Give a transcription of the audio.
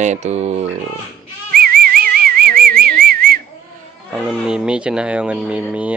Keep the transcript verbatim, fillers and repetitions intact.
Itu. Hoyongan mimi cenah, hoyongan mimi.